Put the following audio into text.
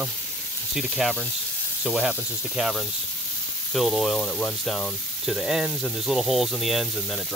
See the caverns? So what happens is the caverns fill with oil and it runs down to the ends, and there's little holes in the ends, and then it